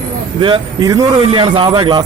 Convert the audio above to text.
ഇത് 200 മില്ലിയാണ് സാധാ ഗ്ലാസ്.